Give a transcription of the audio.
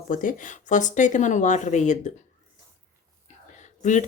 కాకపోతే ఫస్ట్ అయితే మనం వాటర్ వేయొద్దు. వీటి.